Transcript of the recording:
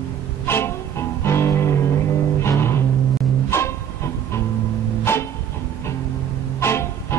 (no speech)